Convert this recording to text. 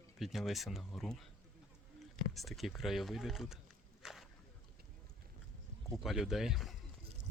Піднялися на гору. Ось такі краєвиди тут. Купа людей.